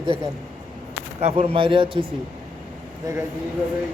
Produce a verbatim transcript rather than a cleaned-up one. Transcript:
দেখেন কাপড় মাইরিয়া থুইছি, দেখাই এইভাবে।